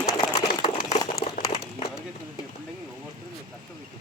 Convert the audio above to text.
தக்க வைக்கணும். இங்கே வருகை தந்திருக்கிற பிள்ளைங்க ஒவ்வொருத்தரும் இதை தக்க வைக்க.